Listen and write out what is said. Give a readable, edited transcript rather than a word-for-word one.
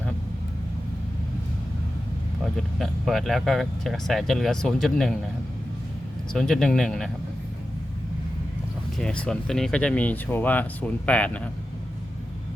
ครับ พอหยุดเปิดแล้วก็จะกระแสจะเหลือ 0.1 นะครับ 0.11 นะครับ โอเค ส่วนตัวนี้ก็จะมีโชว์ว่า 08 นะครับ